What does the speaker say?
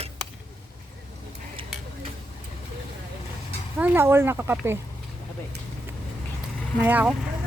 Sana all nakakape. Maya ako.